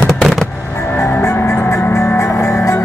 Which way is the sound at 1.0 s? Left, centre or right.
Left.